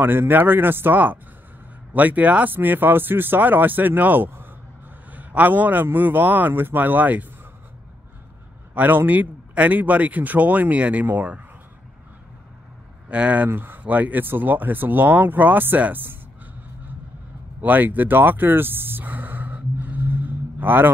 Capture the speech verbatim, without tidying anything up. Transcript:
And never gonna stop. Like, they asked me if I was suicidal. I said no. I wanna move on with my life. I don't need anybody controlling me anymore. And like, it's a lo- it's a long process. Like, the doctors, I don't